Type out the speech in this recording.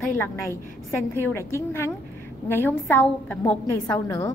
Thi lần này, Senthil đã chiến thắng ngày hôm sau và một ngày sau nữa.